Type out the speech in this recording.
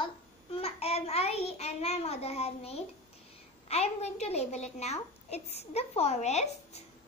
I and my mother had made. I am going to label it now. It's the forest.